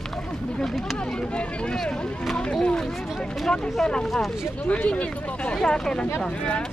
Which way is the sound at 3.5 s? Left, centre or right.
Centre.